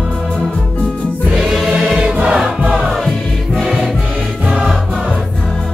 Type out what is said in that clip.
Zikomo ife tithokoza.